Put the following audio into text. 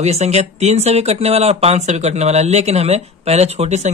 अब ये संख्या 3 से भी कटने वाला और 5 से भी कटने वाला है, लेकिन हमें पहले छोटी संख्या।